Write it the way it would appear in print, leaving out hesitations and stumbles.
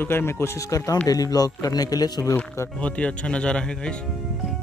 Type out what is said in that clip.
मैं कोशिश करता हूँ डेली व्लॉग करने के लिए सुबह उठकर। बहुत ही अच्छा नज़ारा है गाइस।